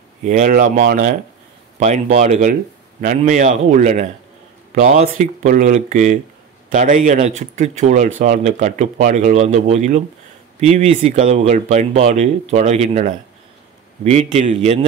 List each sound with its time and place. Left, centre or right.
0.2 s speech: right